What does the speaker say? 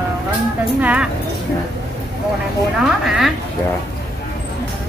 Trứng đó. Mùa này mùa nó mà. Dạ.